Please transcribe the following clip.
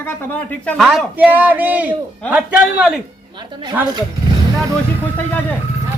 કાકા, તમારા ઠીક છે, લઈ લો. હત્યાવી. હત્યાવી માલિક, સારું કર્યું. એટલે આ ડોશી ખુશ થઈ જશે.